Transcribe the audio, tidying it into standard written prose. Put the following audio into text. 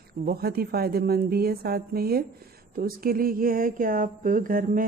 बहुत ही फ़ायदेमंद भी है साथ में ये। तो उसके लिए ये है कि आप घर में।